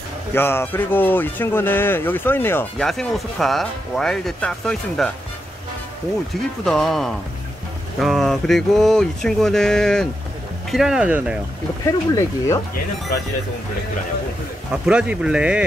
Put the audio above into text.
야, 그리고 이 친구는 여기 써있네요. 야생 오스카 와일드 딱 써있습니다. 오, 되게 이쁘다. 야, 그리고 이 친구는 피라냐잖아요. 이거 페루 블랙이에요? 얘는 브라질에서 온 블랙 피라냐고. 아, 브라질 블랙.